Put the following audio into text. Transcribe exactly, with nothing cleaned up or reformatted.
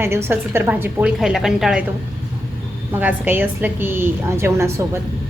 दिवसाचं तर भाजी पोळी खायला कंटाळा येतो, मग असं काही असलं की जेवणासोबत.